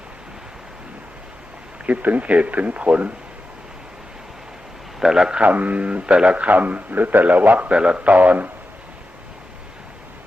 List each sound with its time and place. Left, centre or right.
1.9 s speech: right
4.9 s a man's voice: centre
5.4 s a man's voice: right